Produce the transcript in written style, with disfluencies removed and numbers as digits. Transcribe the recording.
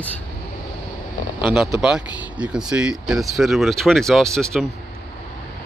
And at the back you can see it is fitted with a twin exhaust system.